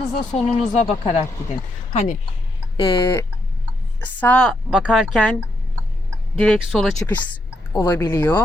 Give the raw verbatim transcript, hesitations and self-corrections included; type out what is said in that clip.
Solunuza bakarak gidin. Hani e, sağ bakarken direkt sola çıkış olabiliyor.